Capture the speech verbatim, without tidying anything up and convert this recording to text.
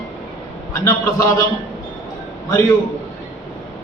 అన్నప్రసాదం మరియు.